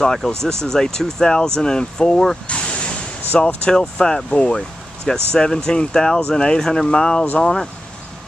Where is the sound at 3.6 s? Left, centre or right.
Centre.